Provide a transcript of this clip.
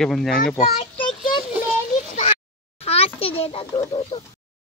बन जाएंगे। हाथ से देना दो दो दो।